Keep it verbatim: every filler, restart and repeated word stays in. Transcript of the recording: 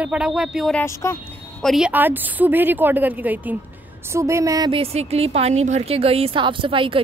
पड़ा हुआ है प्योर ऐश का, और ये आज सुबह रिकॉर्ड करके गई थी। सुबह मैं बेसिकली पानी भर के गई, साफ़ सफाई करी।